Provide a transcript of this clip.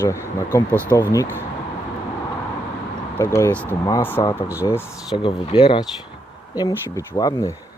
Na kompostownik. Tego jest tu masa, także jest z czego wybierać. Nie musi być ładny.